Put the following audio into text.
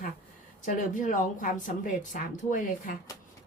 ค่ะเฉลิมฉลองความสำเร็จสามถ้วยเลยค่ะ